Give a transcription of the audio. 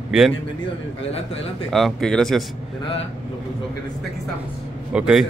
Bien. Bienvenido, adelante, adelante. Ah, ok, gracias. De nada, lo que necesite, aquí estamos. Ok.